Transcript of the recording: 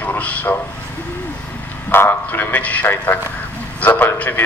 Rousseau, a który my dzisiaj tak zapalczywie